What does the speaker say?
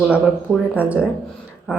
আবার পুড়ে না যায়।